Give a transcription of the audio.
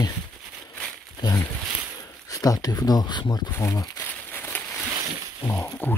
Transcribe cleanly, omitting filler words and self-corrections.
Ten statyw do smartfona. O kur...